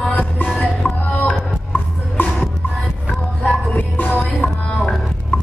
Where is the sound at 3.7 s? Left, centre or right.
Left.